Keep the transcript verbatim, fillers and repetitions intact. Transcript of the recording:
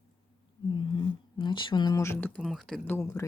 Угу. Значить, вони можуть допомогти. Добре.